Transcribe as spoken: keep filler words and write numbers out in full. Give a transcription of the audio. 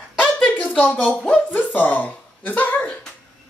I think it's gonna go, what's this song? Is that her?